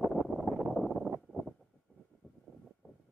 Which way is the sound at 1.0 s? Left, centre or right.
Right.